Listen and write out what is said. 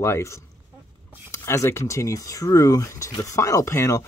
Life. As I continue through to the final panel,